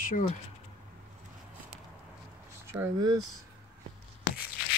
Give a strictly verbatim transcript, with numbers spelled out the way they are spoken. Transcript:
Sure. Let's try this.